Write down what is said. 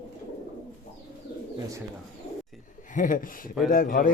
এটা ঘরে।